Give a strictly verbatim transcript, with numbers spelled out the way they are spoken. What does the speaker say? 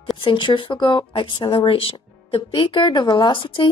the centrifugal acceleration. The bigger the velocity,